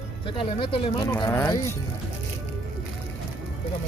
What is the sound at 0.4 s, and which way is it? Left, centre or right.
Speech, centre.